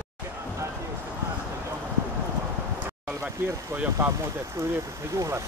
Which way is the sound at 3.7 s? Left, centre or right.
Right.